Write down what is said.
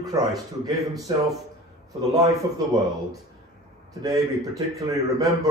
Christ, who gave himself for the life of the world. Today we particularly remember